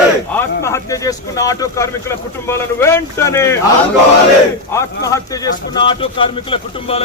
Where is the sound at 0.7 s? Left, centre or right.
Centre.